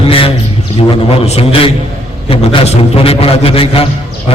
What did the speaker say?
જીવન અમારું સંજય કે બધા સંતોને પણ આજે રાખ્યા.